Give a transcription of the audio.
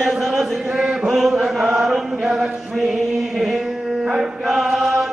సరసిజే భూతకారుణ్యలక్ష్మీః. Khadga.